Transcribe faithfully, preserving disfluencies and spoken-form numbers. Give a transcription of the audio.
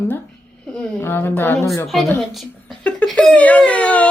음, 아, 근데 안 올렸구나. 스파이더맨 집. 미안해요.